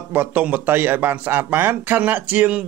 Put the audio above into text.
បតុមវតីឲ្យបានស្អាតបាត ខណៈជាង